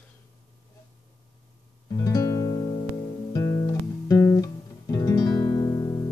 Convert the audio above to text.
(no speech)